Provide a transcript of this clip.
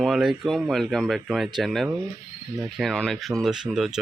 আলাইকুম, welcome back to my channel. দেখেন অনেক সুন্দর সুন্দর।